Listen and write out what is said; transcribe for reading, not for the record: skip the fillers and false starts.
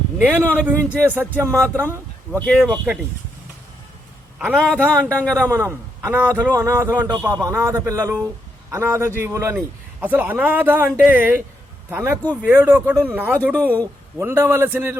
నేను అనుభవించే సత్యం మాత్రం ఒకే ఒక్కటి. అనాథ అంటాం కదా మనం, అనాథలు అనాథలు అంటాం, పాప అనాథ పిల్లలు, అనాథ జీవులు అని. అసలు అనాథ అంటే తనకు వేడొకడు నాథుడు ఉండవలసిన.